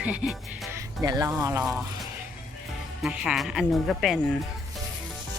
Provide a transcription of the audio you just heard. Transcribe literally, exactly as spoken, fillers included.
เดี๋ยวรอรอ นะคะ อันนู้นก็เป็น